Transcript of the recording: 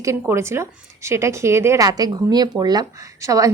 Chicken করেছিল, সেটা খেয়ে দিয়ে রাতে ঘুমিয়ে পড়লাম সবাই।